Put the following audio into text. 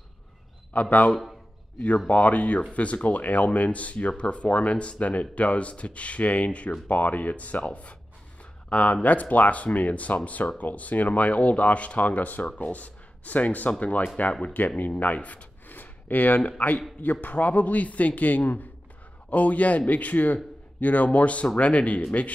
about your body, your physical ailments, your performance, than it does to change your body itself. That's blasphemy in some circles. You know, my old Ashtanga circles, saying something like that would get me knifed. And you're probably thinking, oh yeah, it makes you, you know, more serenity. It makes